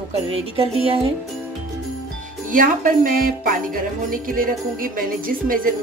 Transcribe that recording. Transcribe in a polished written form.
कर रेडी कर लिया है। यहाँ पर मैं पानी गर्म होने के लिए रखूंगी। मैंने जिस मेजरमेंट